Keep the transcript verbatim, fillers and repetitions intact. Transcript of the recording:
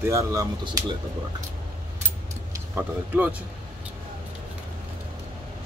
La motocicleta por acá. Pata del cloche.